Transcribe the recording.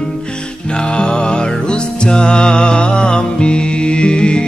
Narus tami.